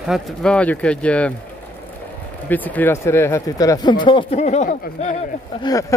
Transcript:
Hát vágyok egy biciklire szerelhető telefontartóra. Az meg lesz.